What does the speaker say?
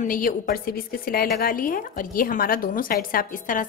हमने ये ऊपर से भी इसके सिलाई लगा ली है और ये हमारा दोनों साइड से आप इस तरह।